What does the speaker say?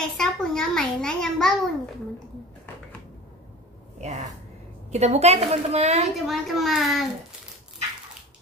Saya punya mainan yang baru nih teman-teman. Ya, kita buka ya teman-teman. Ini teman-teman.